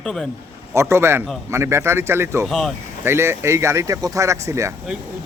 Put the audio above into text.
Auto van, মানে battery চালিত। হয়। তাইলে এই গাড়িটা কোথায় রাখছিলে?